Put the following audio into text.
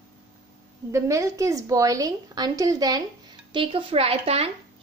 The milk is boiling. Until then, take a fry pan.